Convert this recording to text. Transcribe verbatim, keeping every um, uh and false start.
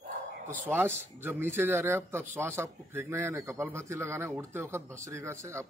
तो श्वास जब नीचे जा रहे हैं आप, तब श्वास आपको फेंकना है, यानी कपालभाति लगाना है। उठते वक्त भस्त्रिका से आप।